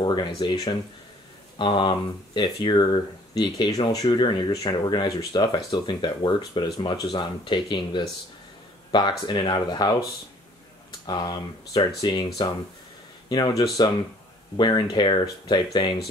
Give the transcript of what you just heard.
Organization. If you're the occasional shooter and you're just trying to organize your stuff, I still think that works, but as much as I'm taking this box in and out of the house, start seeing some, you know, just some wear and tear type things.